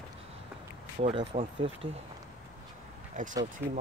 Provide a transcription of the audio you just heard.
Ford F-150 XLT.